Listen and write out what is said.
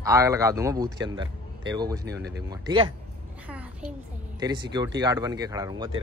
आग लगा दूंगा बूथ के अंदर, तेरे को कुछ नहीं होने दूंगा, ठीक है? हाँ, फिर सही है। तेरी सिक्योरिटी गार्ड बन के खड़ा रहूंगा तेरे।